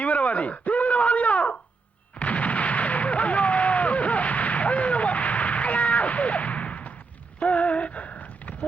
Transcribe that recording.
தீவிரவாதி. தீவிரவாதியா? ஐயோ!